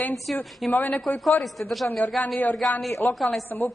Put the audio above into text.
Imovine koju koriste državni organi i organi lokalne samouprave.